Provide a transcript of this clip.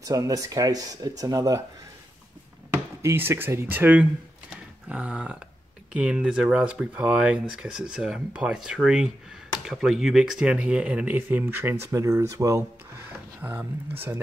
So in this case, it's another E682. Again, there's a Raspberry Pi, in this case it's a Pi 3, a couple of UBECs down here, and an FM transmitter as well. So in